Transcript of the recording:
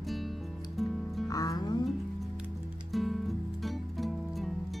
앙.